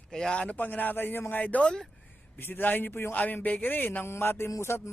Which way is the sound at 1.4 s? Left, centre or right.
Left.